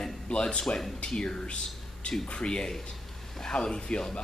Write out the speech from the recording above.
Blood, sweat, and tears to create. How would he feel about